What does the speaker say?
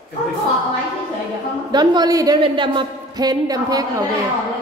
เขาบอกเอาไว้เฉยๆเดี๋ยวเขา Don't worry, then when themมา paint, them take away.